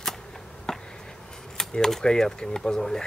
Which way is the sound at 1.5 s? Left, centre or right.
Centre.